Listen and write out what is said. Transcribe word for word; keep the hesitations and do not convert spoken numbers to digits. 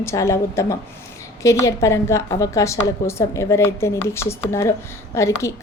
చాలా ఉత్తమం. కెరియర్ పరంగా అవకాశాల కోసం ఎవరైతే నిరీక్షిస్తున్నారో వారికి.